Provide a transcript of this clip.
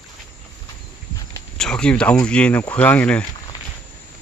저기 나무 위에 있는 고양이를.